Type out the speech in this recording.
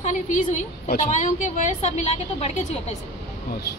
खाली फीस हुई, दवाइयों के वो सब मिला के तो बढ़ के हुए पैसे। अच्छा।